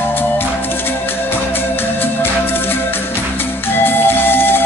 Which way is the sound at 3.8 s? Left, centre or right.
Left.